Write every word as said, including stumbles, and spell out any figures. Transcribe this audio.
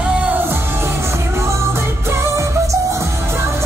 이 침묵을 깨보죠.